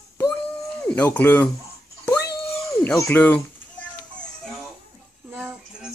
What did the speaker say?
Boing. No clue. Boing. No clue. No.